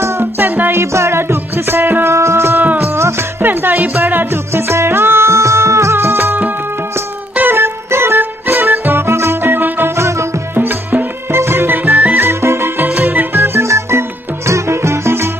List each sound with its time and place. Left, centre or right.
0.2 s music: right
2.0 s music: right
4.5 s music: right
7.5 s music: right
9.9 s music: right
10.5 s music: right
11.3 s music: right
11.9 s music: right
12.2 s music: right